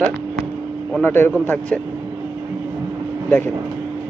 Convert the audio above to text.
ওড়নাটা এরকম থাকছে, দেখেন।